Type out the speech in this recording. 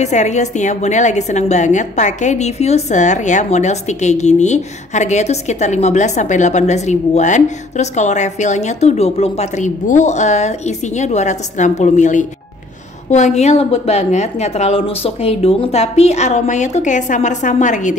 Serius nih ya, Bunda lagi seneng banget pakai diffuser ya, model stick kayak gini. Harganya tuh sekitar 15 sampai 18 ribuan. Terus kalau refillnya tuh 24 ribu, isinya 260 ml. Wanginya lembut banget, nggak terlalu nusuk ke hidung, tapi aromanya tuh kayak samar-samar gitu.